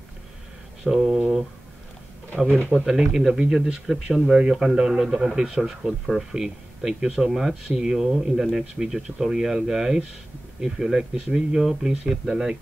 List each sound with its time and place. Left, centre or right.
0.8 s speech: centre
2.3 s speech: right
2.7 s speech: centre
3.8 s speech: centre
4.3 s speech: centre